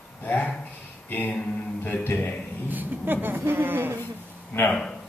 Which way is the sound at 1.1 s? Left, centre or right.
Left.